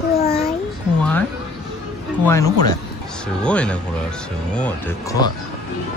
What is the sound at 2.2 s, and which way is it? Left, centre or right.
Speech, centre.